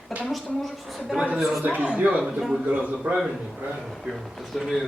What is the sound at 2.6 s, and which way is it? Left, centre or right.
Speech, right.